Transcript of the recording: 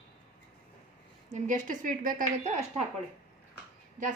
ನಿಮ್ಗೆ ಎಷ್ಟು ಸ್ವೀಟ್ ಬೇಕಾಗುತ್ತೋ ಅಷ್ಟು ಹಾಕ್ಕೊಳ್ಳಿ. ಜಾಸ್ತಿ.